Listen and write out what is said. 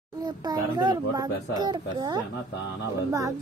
இங்க பாருங்க, ஒரு கரண்டியில் போட்டு பக் இருக்கு. பிசைஞ்சோன்னா தானாக வருது.